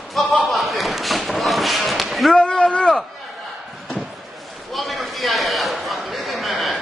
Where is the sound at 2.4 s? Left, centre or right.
Centre.